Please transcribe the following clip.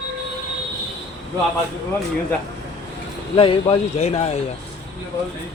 જો આ બાજુ જો ને, અહીંયા જા. એટલે એ બાજુ જઈને આવ્યા યાર. એ બાજુ નહીં.